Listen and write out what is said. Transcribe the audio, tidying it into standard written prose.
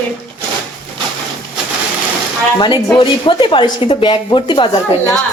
মানে গরিব হতে পারিস কিন্তু ব্যাগ ভর্তি বাজার করে।